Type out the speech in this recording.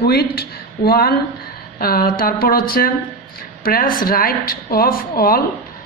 Quit one, তারপর হচ্ছে press right of all.